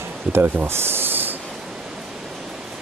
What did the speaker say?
いただきます。